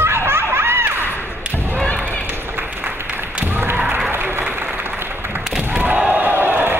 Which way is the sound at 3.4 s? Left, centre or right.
Right.